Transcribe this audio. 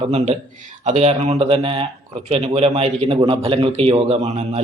മാറുന്നുണ്ട്. അത് കാരണം കൊണ്ട് തന്നെ കുറച്ചു അനുകൂലമായിരിക്കുന്ന ഗുണഫലങ്ങൾക്ക് യോഗമാണ്. എന്നാൽ.